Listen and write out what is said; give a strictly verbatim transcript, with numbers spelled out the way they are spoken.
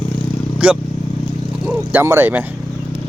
เกือบ จำอะไรไหม